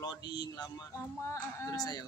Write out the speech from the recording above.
Loading lama. Lama. Terus saya.